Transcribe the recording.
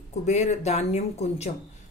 కుబేర ధాన్యం కొంచెం.